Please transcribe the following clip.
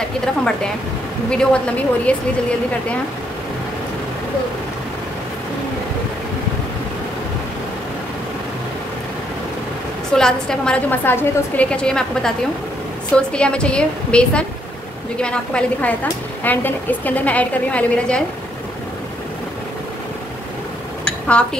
की तरफ हम बढ़ते हैं। वीडियो बहुत लंबी हो रही है इसलिए जल्दी जल्दी करते हैं। So last step हमारा जो मसाज है, तो उसके लिए क्या चाहिए मैं आपको बताती हूँ। सो उसके लिए हमें चाहिए बेसन, जो कि मैंने आपको पहले दिखाया था। एंड then इसके अंदर मैं ऐड कर रही हूँ aloe vera gel, half.